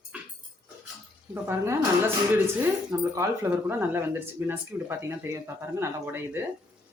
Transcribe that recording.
இப்போ பாருங்கள், நல்லா சுண்டிடுச்சு. நம்மளுக்கு காலிஃப்ளவர் கூட நல்லா வந்துருச்சு. இப்படி நசுக்கி விட்டு பார்த்தீங்கன்னா தெரியும். இப்போ பாருங்கள், நல்லா உடையுது.